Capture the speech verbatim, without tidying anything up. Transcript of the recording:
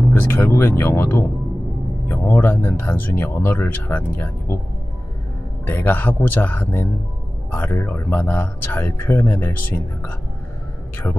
그래서 결국엔 영어도 영어라는 단순히 언어를 잘하는 게 아니고 내가 하고자 하는 말을 얼마나 잘 표현해낼 수 있는가. 결국.